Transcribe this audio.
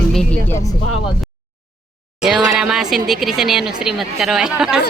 બેસી ગયા છે. જે અમારા માસીની દીકરી છે ને એનું શ્રીમત કરવા આવ્યા.